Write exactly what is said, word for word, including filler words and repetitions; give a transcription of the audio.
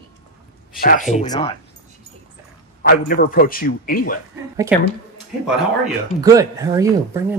Absolutely She hates it. not. She hates it. I would never approach you anyway. Hi, Cameron. Hey, bud, how are you? Good. How are you? Bring in.